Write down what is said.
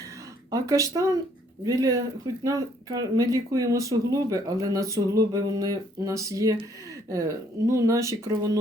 А каштан, хоч ми лікуємо суглоби, але на суглоби вони у нас є, ну, наші кровоносні.